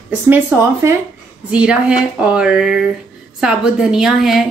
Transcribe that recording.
इसमें सौंफ है, ज़ीरा है और साबुत धनिया है।